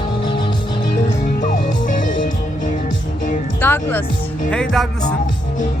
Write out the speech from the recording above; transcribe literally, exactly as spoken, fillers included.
Douglas. Hey Douglas'ın.